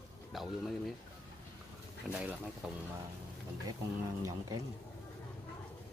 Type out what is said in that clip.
Đậu vô mấy cái mía. Bên đây là mấy cái thùng mình để con nhộng kén.